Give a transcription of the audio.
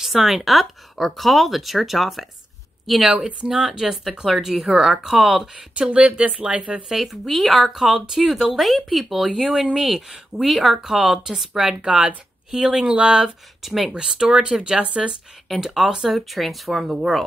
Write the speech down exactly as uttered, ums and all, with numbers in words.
sign up or call the church office. You know, it's not just the clergy who are called to live this life of faith. We are called too, the lay people, you and me. We are called to spread God's healing love, to make restorative justice, and to also transform the world.